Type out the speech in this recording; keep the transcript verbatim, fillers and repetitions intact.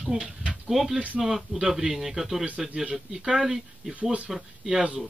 Комплексного удобрения, которое содержит и калий, и фосфор, и азот.